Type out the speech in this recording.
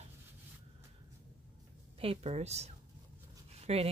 Papers, creating.